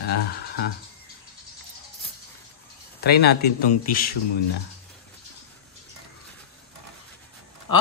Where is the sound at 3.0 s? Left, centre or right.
Left.